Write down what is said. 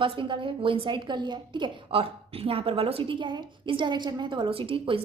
First finger है वो inside कर लिया है, ठीक है। और यहाँ पर वेलोसिटी क्या है, इस डायरेक्शन में है, तो वेलोसिटी को इस